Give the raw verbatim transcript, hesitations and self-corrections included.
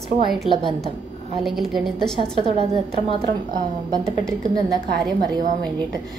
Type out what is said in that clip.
ശാസ്ത്രവുമായിട്ടുള്ള ബന്ധം അല്ലെങ്കിൽ ഗണിതശാസ്ത്രത്തോട് അത് എത്രമാത്രം ബന്ധപ്പെട്ടിരിക്കുന്നു എന്ന കാര്യം അറിയുവാൻ വേണ്ടിയിട്ട്.